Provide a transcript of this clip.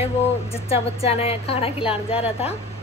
वो जच्चा बच्चा ने खाना खिलाने जा रहा था।